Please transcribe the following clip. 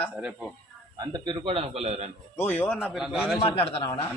సరే పో, అంత పిరుకోడు అనుకోలేదురా నువ్వు. నువ్వు ఎవరు నా పేరు ఏం మాట్లాడుతున్నావునా?